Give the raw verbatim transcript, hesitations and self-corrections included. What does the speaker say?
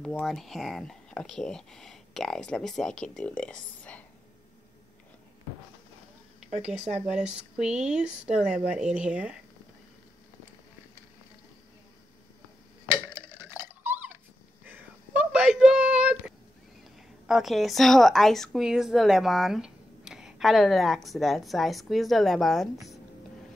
One hand. Okay, guys, let me see I can do this. Okay, so I'm gonna squeeze the lemon in here. Oh my god! Okay, so I squeezed the lemon. Had a little accident, so I squeezed the lemons.